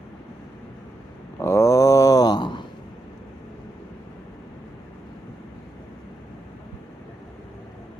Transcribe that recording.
Oh.